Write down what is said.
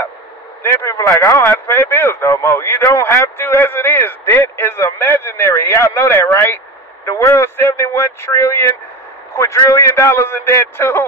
Then people are like, I don't have to pay bills no more. You don't have to as it is. Debt is imaginary. Y'all know that, right? The world's 71 trillion, quadrillion dollars in debt too.